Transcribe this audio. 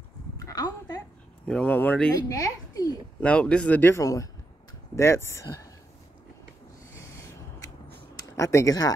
I don't want that. You don't want one of these? They nasty. No, this is a different one. I think it's hot.